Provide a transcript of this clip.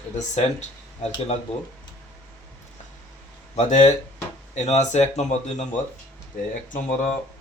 এটা সেন্ট আর কি লাগবো। বাদে এনো আছে 1 নম্বর, 2 নম্বর। 1 নম্বরও।